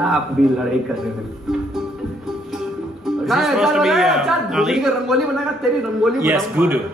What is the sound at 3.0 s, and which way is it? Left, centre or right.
A man's voice, centre.